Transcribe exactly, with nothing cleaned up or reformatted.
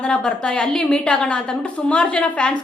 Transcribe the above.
ಬರ್ತಾರೆ, ಅಲ್ಲಿ ಮೀಟ್ ಆಗೋಣ ಅಂತ ಅಂದ್ಬಿಟ್ಟು ಸುಮಾರು ಜನ ಫ್ಯಾನ್ಸ್.